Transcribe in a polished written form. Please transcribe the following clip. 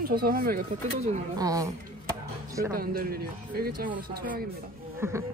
줘서 하면 이거 다 뜯어지는 거. 어. 절대 안 될 일이야. 일기장으로서 최악입니다.